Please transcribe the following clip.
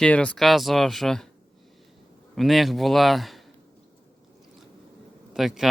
Розказував, що в них була така.